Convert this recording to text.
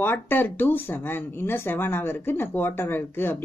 6:45, இன்னும் 7 ஹவருக்கு இன்னும் குவார்ட்டர் இருக்கு.